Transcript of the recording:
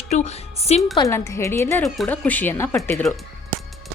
Simple ಅಂತ ಹೇಳಿ ಎಲ್ಲರೂ ಕೂಡ ಖುಷಿಯನ್ನು ಪಟ್ಟಿದ್ರು.